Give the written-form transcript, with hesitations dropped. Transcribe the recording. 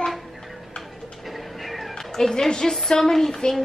There's just so many things.